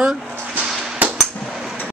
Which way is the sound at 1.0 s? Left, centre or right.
Right.